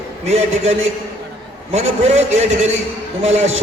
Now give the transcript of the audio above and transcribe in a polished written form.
मी या ठिकाणी मनपूर्वक या ठिकाणी तुम्हाला.